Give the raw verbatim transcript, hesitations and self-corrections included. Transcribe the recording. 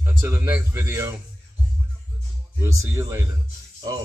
Until the next video, we'll see you later. Oh.